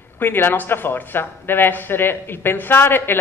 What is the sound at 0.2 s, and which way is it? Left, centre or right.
A woman's voice, left.